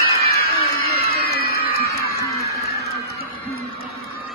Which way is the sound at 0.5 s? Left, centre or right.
Right.